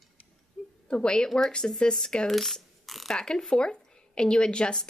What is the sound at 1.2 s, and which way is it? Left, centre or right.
Speech, centre.